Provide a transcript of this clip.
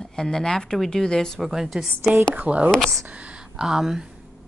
And then after we do this, we're going to stay close.